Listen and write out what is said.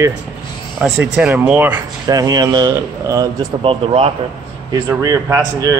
I say 10 or more down here on the just above the rocker. Here's the rear passenger.